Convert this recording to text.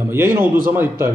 Ama yayın olduğu zaman iptal.